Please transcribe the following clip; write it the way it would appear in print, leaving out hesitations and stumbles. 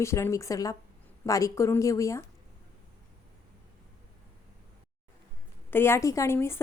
मिश्रण मिक्सरला बारीक करून घेऊया. तर या ठिकाणी मी